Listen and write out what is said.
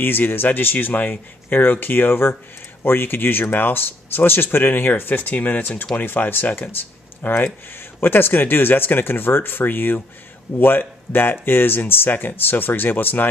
Easy it is. I just use my arrow key over, or you could use your mouse. So let's just put it in here at 15 minutes and 25 seconds. All right. What that's going to do is that's going to convert for you what that is in seconds. So for example, it's 9